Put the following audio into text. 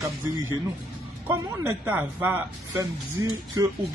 K ap dirije nou. Kòman yon nèg ta va fè m di ke ou.